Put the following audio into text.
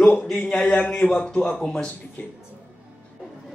Luk dinyayangi waktu aku masih kecil.